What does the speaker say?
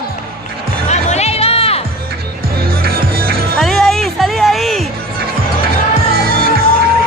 ¡Vamos, Leiva! ¡Salí de ahí, salí de ahí!